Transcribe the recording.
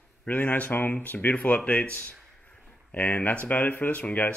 Really nice home, some beautiful updates. And that's about it for this one, guys.